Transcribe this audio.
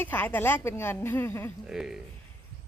ขายแต่แลกเป็นเงิน เออ